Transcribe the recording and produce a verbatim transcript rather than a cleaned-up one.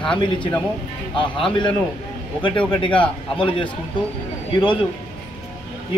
హామీలు ఇచ్చినామో ఆ హామీలను ఒకటి ఒకటిగా అమలు చేసుకుంటూ ఈరోజు. ఈ